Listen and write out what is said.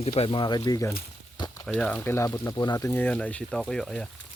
25 mga kaibigan. Kaya ang kilabot na po natin ngayon ay si Tokyo. Ayan.